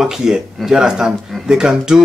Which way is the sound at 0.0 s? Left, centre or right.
Centre.